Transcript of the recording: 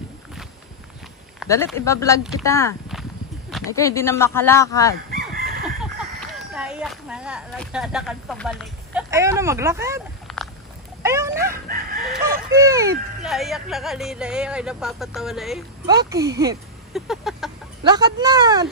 Dalit, iba-vlog kita. Ikaw hindi na makalakad. Naiyak na nga. Naglalakad pabalik. Ayaw na maglakad. Ayaw na. Bakit? Naiyak na kanina eh. Kaya napapatawa na eh. Bakit? Lakad na.